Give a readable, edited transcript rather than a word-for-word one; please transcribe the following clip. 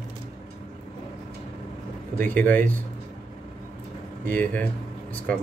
तो देखिए गाइस, ये है इसका।